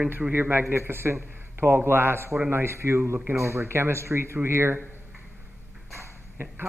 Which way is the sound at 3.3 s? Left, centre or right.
Right.